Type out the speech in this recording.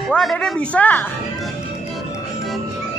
Wah, Dede bisa.